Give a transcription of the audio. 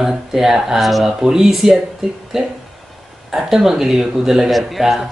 මහත්තයා ආවා පොලිසියත් එක්ක අටමගලිව කුදලා ගත්තා.